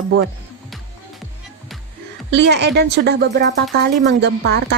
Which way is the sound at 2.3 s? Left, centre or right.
Right.